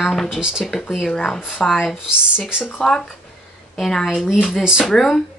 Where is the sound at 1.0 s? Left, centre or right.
Centre.